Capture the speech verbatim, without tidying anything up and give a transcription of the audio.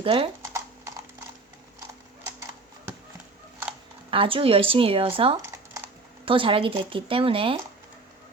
아주 열심히 외워서 더 잘하게 됐기 때문에.